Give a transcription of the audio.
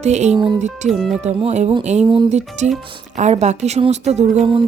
এই মন্দিরটি অন্যতম এবং এই মন্দিরটি আর বাকি সমস্ত দুর্গা মন্দির।